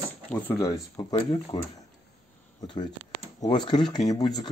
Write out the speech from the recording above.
Вот сюда, если попадет кофе, вот в эти, у вас крышка не будет закрываться.